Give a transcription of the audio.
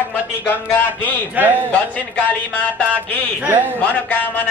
बागमती गंगा की, दक्षिण काली माता की, मनोकामना।